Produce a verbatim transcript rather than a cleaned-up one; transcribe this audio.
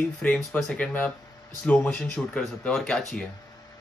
Frames पर second में आप slow motion shoot कर सकते हो, और क्या चाहिए।